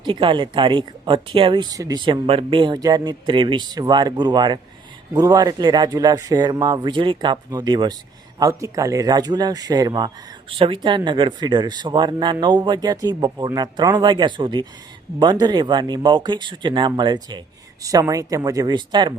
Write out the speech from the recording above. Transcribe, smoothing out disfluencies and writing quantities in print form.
આવતીકાલે તારીખ 28 ડિસેમ્બર 2023, વાર ગુરુવાર. ગુરુવાર એટલે રાજુલા શહેરમાં વીજળી કાપનો દિવસ. આવતીકાલે રાજુલા શહેરમાં સવિતાનગર ફીડર સવારના 9 વાગ્યાથી બપોરના 3 વાગ્યા સુધી બંધ રહેવાની મૌખિક સૂચના મળેલ છે. સમય તેમજ વિસ્તારમાં.